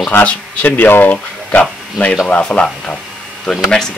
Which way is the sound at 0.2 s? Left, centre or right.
Left.